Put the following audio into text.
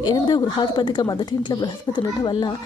ఎనిమిదో గృహాధిపతిగా మొదటి ఇంట్లో బృహస్పతి ఉండటం వలన.